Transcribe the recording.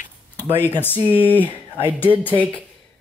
But you can see I did take